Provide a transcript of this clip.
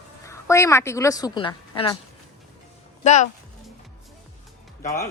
ওই মাটিগুলো শুকনা না, দাও। দাঁড়ান।